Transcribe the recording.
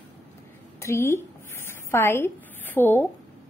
3, 5, 4.